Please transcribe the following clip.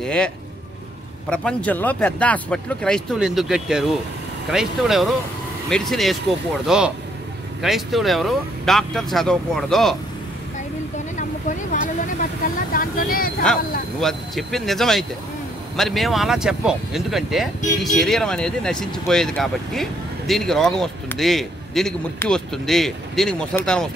ప్రపంచంలో పెద్ద హాస్పిటల్ క్రైస్తవులు ఎందుకు కట్టారు? క్రైస్తవులు ఎవరు మెడిసిన్ వేసుకోకూడదు, క్రైస్తవులు ఎవరు డాక్టర్ చదవకూడదు. బైబిల్తోనే నమ్ముకొని వాళ్ళలోనే బతకల్లా, దాంట్లోనే చావల్లా. నువ్వు అది చెప్పింది నిజమైతే మరి మేము అలా చెప్పం. ఎందుకంటే ఈ శరీరం అనేది నశించిపోయేది కాబట్టి దీనికి రోగం వస్తుంది, దీనికి మృత్యు వస్తుంది, దీనికి ముసలితనం వస్తుంది.